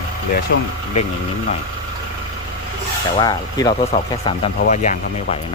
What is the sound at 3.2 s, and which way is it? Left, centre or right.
Speech, centre.